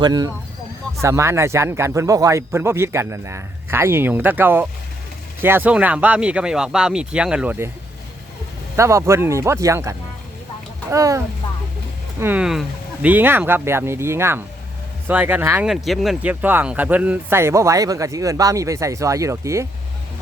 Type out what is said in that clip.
พิ่นสมานฉันท์กันเพิ่นบ่คอยเพิ่นบ่ผิดกันนั่นนะขายหยุ่งๆแต่เก่าแค่ส่งน้ำบ้ามีก็ไม่ออกบ้ามีเถียงกันโลดเด้แต่ว่าเพิ่นนี่บ่เถียงกัน เออ ดีงามครับแบบนี้ดีงามซอยกันหาเงินเก็บเงินเก็บทองคันเพิ่นใส่บ่ไหวเพิ่นก็สิเอิ้นบ้ามีไปใส่ซอยอยู่ดอกติ